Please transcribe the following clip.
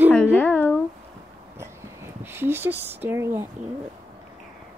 Hello. She's just staring at you.